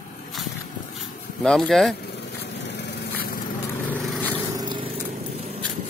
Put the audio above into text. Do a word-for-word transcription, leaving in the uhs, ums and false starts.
नाम क्या है?